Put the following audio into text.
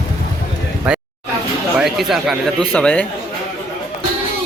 ভাই ভাই কি চা খান? এটা দুধ চা ভাই।